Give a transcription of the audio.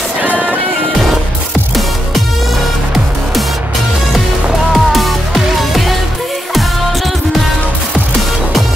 Get me out of now.